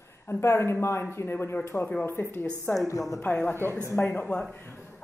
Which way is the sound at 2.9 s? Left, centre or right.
Left.